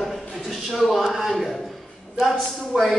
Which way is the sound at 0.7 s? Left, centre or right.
Centre.